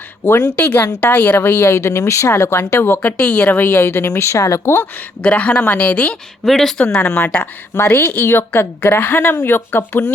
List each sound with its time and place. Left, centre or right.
0.3 s speech: left
0.6 s a woman's voice: left
1.7 s speech: left; by 3.6 s centre
3.6 s speech: left
5.2 s speech: centre
6.4 s speech: centre
6.9 s speech: centre
7.8 s a woman's voice: left